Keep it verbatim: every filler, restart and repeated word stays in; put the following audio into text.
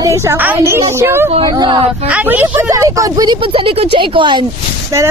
Ang issue. Ang Pwede po sa likod, pwede po sa likod siya ikuan.